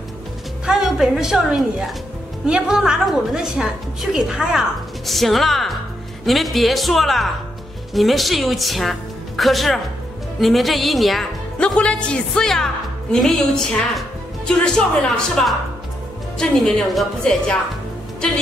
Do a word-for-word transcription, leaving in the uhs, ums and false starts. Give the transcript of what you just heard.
他要有本事孝顺你，你也不能拿着我们的钱去给他呀。行了，你们别说了，你们是有钱，可是你们这一年能回来几次呀？你们有钱就是孝顺了是吧？这你们两个不在家，这里。